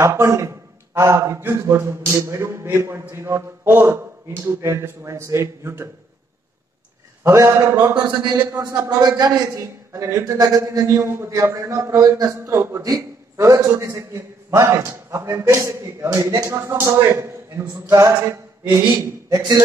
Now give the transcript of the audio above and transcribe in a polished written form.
આપણને આ વિદ્યુત બળનું મૂલ્ય મળ્યું 2.304 into 10 raised to -8 newton. હવે આપણે પ્રોટોન્સ અને ઇલેક્ટ્રોન્સના પ્રવેગ જાણીએ છીએ અને ન્યૂટનના ગતિના નિયમો પરથી આપણે એના પ્રવેગના સૂત્ર ઉપરથી પ્રવેગ શોધી શકીએ. માટે આપણે એમ કહી શકીએ કે હવે ઇલેક્ટ્રોન્સનો પ્રવેગ, એનું સૂત્ર આ છે, એ.